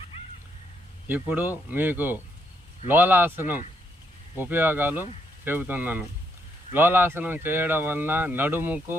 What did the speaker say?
ఇప్పుడు మీకు లోలాసనం ఉపయోగాలు చెబుతున్నాను. లోలాసనం చేయడం వలన నడుముకు,